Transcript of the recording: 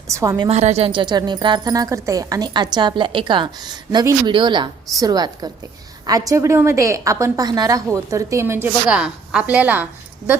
स्वामी महाराजांच्या चरणी प्रार्थना करते आणि आजच्या आपल्या एका नवीन व्हिडिओला सुरुवात करते. आजच्या व्हिडिओमध्ये आपण पाहणार आहोत तर ते म्हणजे बघा, आपल्याला.